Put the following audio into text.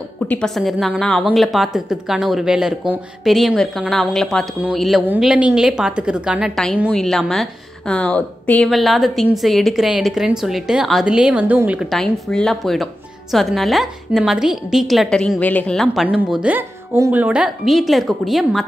குட்டி பசங்க இருந்தாங்கன்னா அவங்கள பார்த்துக்கிறதுக்கான ஒரு வேலை இருக்கும், பெரியவங்க இருக்காங்கன்னா அவங்கள பார்த்துக்கணும், இல்லை உங்களை நீங்களே பார்த்துக்கிறதுக்கான டைமும் இல்லாமல் தேவையில்லாத திங்ஸை எடுக்கிறேன் எடுக்கிறேன்னு சொல்லிட்டு அதிலே வந்து உங்களுக்கு டைம் ஃபுல்லாக போயிடும். ஸோ அதனால் இந்த மாதிரி டீக்ளட்டரிங் வேலைகள்லாம் பண்ணும்போது உங்களோட வீட்டில் இருக்கக்கூடிய மற்ற